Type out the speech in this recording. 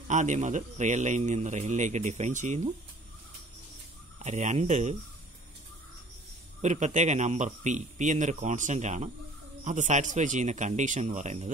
ആദ്യം അത് റിയൽ ലൈനിൽ നിന്ന് റിയലിലേക്ക് ഡിഫൈൻ ചെയ്യുന്നു. രണ്ട്, ഒരു പ്രത്യേക number P, P എന്നൊരു കോൺസ്റ്റന്റ് ആണ്. അത് സാറ്റിസ്ഫൈ ചെയ്യുന്ന കണ്ടീഷൻ എന്ന് പറയുന്നത്.